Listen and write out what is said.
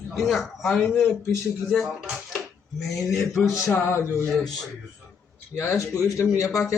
Yine aynı bir şekilde meyve bıçağı alıyoruz. Yalnız bu işlemi yaparken.